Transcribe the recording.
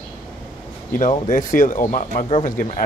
You know, they feel, oh, my girlfriend's giving me